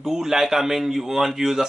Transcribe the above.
Do like, I mean, you want to use a